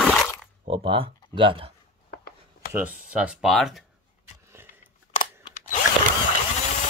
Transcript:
Opa, gata. S-a spart.